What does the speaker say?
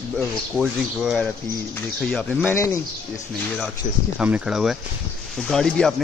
Cold drink वगैरह P, देखा ही आपने, मैंने नहीं, इसने, ये राक्षस के सामने खड़ा हुआ है। तो गाड़ी भी आपने।